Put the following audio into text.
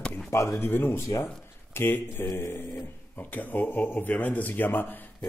Il padre di Venusia, che ovviamente si chiama